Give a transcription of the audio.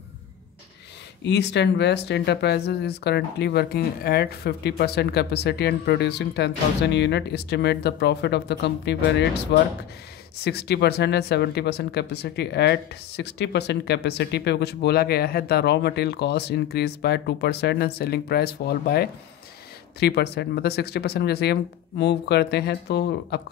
East and West Enterprises is currently working at 50% capacity and producing 10,000 unit. Estimate the profit of the company when its work 60% and 70% capacity. At 60% capacity पे कुछ बोला गया है, the raw material cost increase by 2% and selling price fall by 3%। मतलब 60% जैसे ही हम move करते हैं तो आपका।